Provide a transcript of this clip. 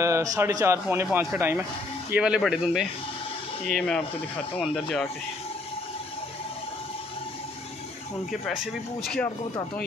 4:30 4:45 का टाइम है। ये वाले बड़े दुम्बे, ये मैं आपको दिखाता हूँ अंदर जाके, उनके पैसे भी पूछ के आपको बताता हूँ।